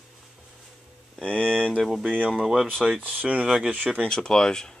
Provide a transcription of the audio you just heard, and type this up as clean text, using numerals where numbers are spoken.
And they will be on my website as soon as I get shipping supplies.